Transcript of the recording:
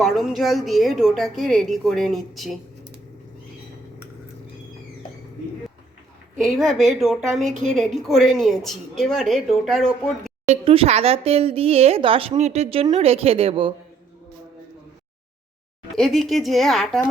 গরম জল দিয়ে ডোটাকে রেডি করে নিচ্ছি। এইভাবে ডোটা মেখে রেডি করে নিয়েছি। এবারে ডোটার ওপর একটু সাদা তেল দিয়ে 10 মিনিটের জন্য রেখে দেব। এদিকে যে আটা